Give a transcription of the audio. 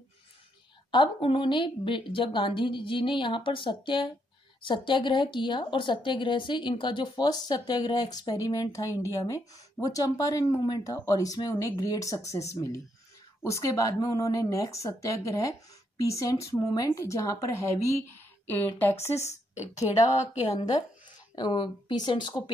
अब उन्होंने जब गांधी जी ने यहाँ पर सत्याग्रह किया और सत्याग्रह से इनका जो फर्स्ट सत्याग्रह एक्सपेरिमेंट था इंडिया में वो चंपारण मूवमेंट था और इसमें उन्हें ग्रेट सक्सेस मिली। उसके बाद में उन्होंने नेक्स्ट सत्याग्रह पीसेंट्स मूवमेंट, जहाँ पर हैवी टैक्सेस खेड़ा के अंदर पीसेंट्स को।